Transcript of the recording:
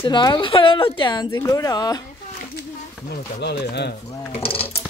Thì nó có nó chàng gì lú đó. Nó chả lo liền hả?